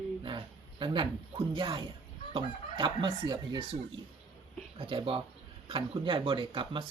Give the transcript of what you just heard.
นะ ดังนั้นคุณยายอะต้องกลับมาเชื่อพระเยซูอีก เข้าใจบ่ คันคุณยายบ่ได้กลับมา